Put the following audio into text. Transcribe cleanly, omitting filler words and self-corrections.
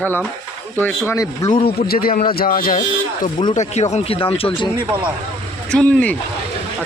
দেখালাম। তো একটুখানি ব্লুর উপর যদি আমরা যাওয়া যায়, তো ব্লুটা কীরকম কী দাম চলছে? চুন্নি বলা। চুন্নি।